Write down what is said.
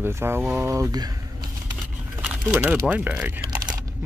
Another Thailog. Ooh, another blind bag.